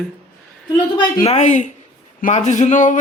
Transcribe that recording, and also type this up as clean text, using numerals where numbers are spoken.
तुला तर माहिती. नाही, माझं जुनं.